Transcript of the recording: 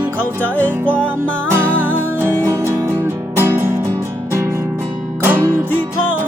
เข้าใจความหมาย คำที่พ่อ